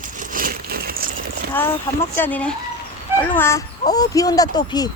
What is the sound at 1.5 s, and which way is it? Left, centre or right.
A woman's voice, centre.